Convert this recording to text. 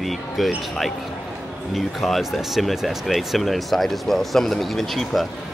Good, like, new cars that are similar to Escalade, similar inside as well. Some of them are even cheaper.